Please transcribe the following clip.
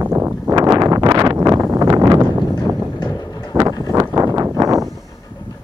(no speech)